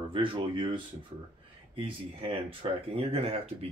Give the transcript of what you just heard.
For visual use and for easy hand tracking, you're going to have to be